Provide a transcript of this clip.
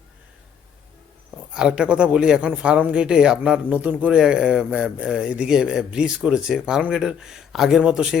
আরেকটা কথা বলি, এখন ফার্ম গেটে আপনার নতুন করে এদিকে ব্রিজ করেছে। ফার্ম গেটের আগের মতো সেই।